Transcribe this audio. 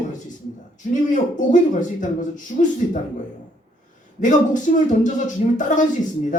갈 수 있습니다. 주님이 옥에도 갈 수 있다는 것은 죽을 수도 있다는 거예요. 내가 목숨을 던져서 주님을 따라갈 수 있습니다.